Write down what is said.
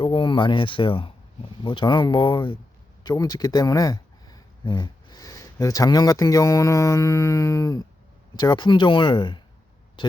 조금 많이 했어요. 뭐 저는 뭐 조금 짓기 때문에, 예. 그래서 작년 같은 경우는 제가 품종을 제